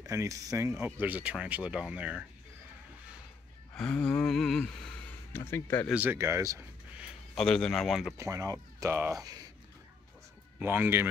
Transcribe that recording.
Anything? Oh, there's a tarantula down there. I think that is it, guys. Other than I wanted to point out, Longame